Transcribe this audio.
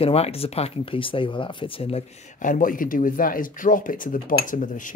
Going to act as a packing piece. There you are, that fits in, look. And what you can do with that is drop it to the bottom of the machine.